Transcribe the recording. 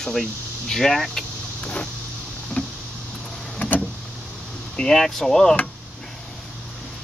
Actually jack the axle up.